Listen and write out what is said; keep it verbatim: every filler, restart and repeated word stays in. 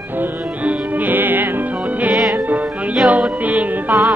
是你天初天梦有心。